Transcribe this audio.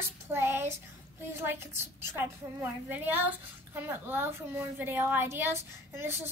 Plays. Please like and subscribe for more videos. Comment below for more video ideas. And this is